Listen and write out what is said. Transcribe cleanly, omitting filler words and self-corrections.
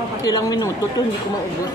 Ilang minuto to, hindi ko maubos.